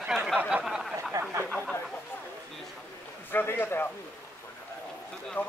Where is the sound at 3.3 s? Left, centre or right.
Left.